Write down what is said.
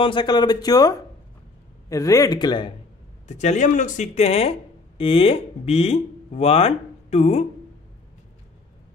कौन सा कलर बच्चों? Red colour. तो चलिए हम लोग सीखते हैं A B 1 2।